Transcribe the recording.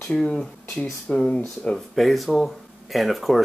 2 teaspoons of basil, and of course